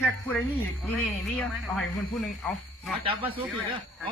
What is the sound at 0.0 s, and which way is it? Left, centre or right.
Speech, centre.